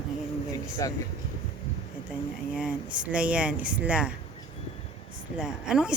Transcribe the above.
Ayan guys. Zigzag. Kita niyo, ayan. Isla yan, isla. Isla. Anong